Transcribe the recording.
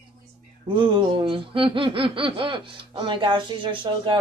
Ooh. Oh my gosh, these are so good.